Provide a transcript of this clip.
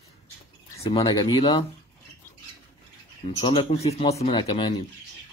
سمانة جميلة، ان شاء الله يكون في مصر منها كمان.